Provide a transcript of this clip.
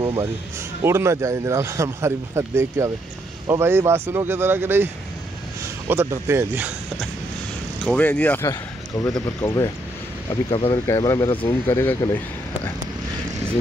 हमारी उड़ ना जाए जनाब, हमारी बात देख के आवे। और भाई बात सुनो के तरह कि नहीं, वो तो डरते हैं जी, कौवे हैं जी, आखिर कौवे तो फिर कौवे हैं। अभी पता नहीं कैमरा मेरा जूम करेगा कि नहीं।